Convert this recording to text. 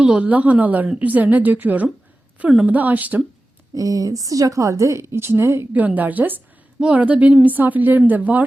Rulo lahanaların üzerine döküyorum. Fırınımı da açtım. Sıcak halde içine göndereceğiz. Bu arada benim misafirlerim de var.